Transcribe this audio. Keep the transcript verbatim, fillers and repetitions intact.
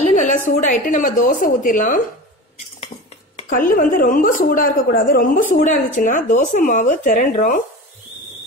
கல் நல்லா சூடாயிட்டு நம்ம தோசை ஊத்திடலாம். கல் வந்து ரொம்ப சூடா இருக்கக்கூடாது. ரொம்ப சூடா இருந்துச்சுன்னா தோசை மாவு திரண்டுரும்.